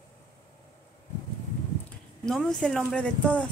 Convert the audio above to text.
No me sé el nombre de todas.